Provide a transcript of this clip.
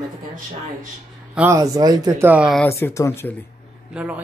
מתקן שיש. אז ראית את הסרטון שלי. לא, לא.